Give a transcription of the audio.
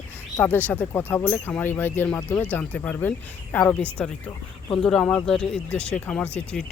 তাদের সাথে কথা বলে খামারি ভাইদের মাধ্যমে জানতে পারবেন আরও বিস্তারিত। বন্ধুরা, আমাদের উদ্দেশ্যে খামার চিত্র।